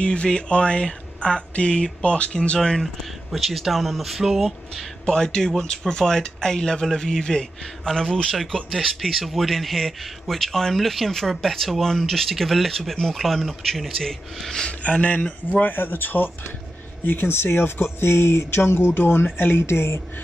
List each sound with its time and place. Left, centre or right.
0.0 s speech: centre
2.8 s speech: centre
5.0 s speech: centre
14.7 s speech: left
15.6 s speech: left